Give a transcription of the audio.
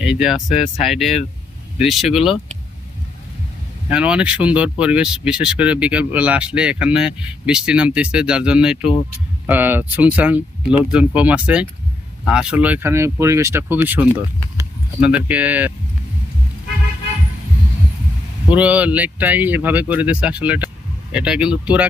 এই যে আছে সাইডের দৃশ্যগুলো, এখানে অনেক সুন্দর পরিবেশ। বিশেষ করে বিকালবেলা আসলে এখানে বৃষ্টি নামতেছে, যার জন্য একটু সুনসান, লোকজন কম আছে। আসলে এখানে পরিবেশটা খুবই সুন্দর। আপনাদেরকে পুরো লেকটাই এভাবে করে দিয়েছে। আসলে এটা কিন্তু তুরাগ।